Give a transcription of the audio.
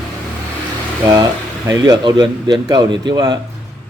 ก็ให้เลือกเอาเดือน 9นี่ถือว่า